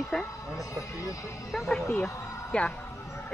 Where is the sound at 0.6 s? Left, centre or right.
Left.